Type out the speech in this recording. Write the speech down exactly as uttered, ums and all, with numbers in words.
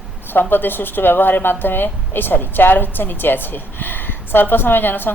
সম্পদের সুষ্ঠু ব্যবহারের মাধ্যমে, এই সরি, চার হচ্ছে নিচে আছে, স্বল্প সময়ে জনসংখ্যা।